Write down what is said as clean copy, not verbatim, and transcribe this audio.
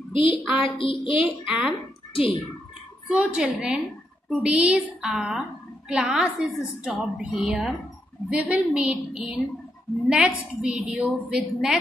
DREAMT. So children, today's our class is stopped here. We will meet in next video with next.